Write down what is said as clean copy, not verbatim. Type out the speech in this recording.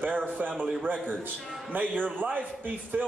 Bear Family Records. May your life be filled.